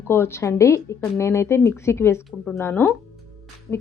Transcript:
కోవచ్చండి. ఇక్కడ నేనైతే మిక్సీకి వేసుకుంటున్నాను.